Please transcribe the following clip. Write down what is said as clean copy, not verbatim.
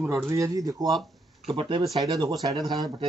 Embroidery है जी। देखो आप दुपट्टे में साइडें देखो, साइडें दिखाना दुपट्टे।